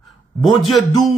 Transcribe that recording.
Bondye di w.